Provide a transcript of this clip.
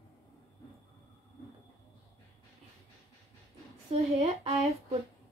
So here I have put